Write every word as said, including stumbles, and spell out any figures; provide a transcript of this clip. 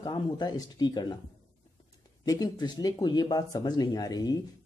काम होता है स्टडी करना, लेकिन प्रिस्ले को ये बात समझ नहीं आ रही।